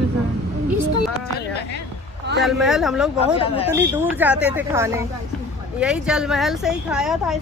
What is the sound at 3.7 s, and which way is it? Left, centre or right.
Speech, centre.